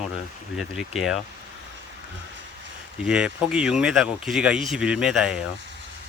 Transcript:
올려드릴게요. 이게 폭이 6m고 길이가 21m예요.